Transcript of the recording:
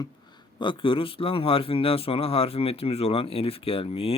Bakıyoruz. Lam harfinden sonra harfi metimiz olan elif gelmiş.